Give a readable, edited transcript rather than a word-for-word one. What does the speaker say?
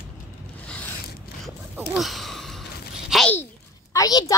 Hey, are you done?